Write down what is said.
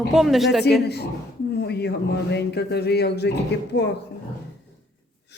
Помниш таке? Заціниш? Моя маленька, каже, як же тільки пахне.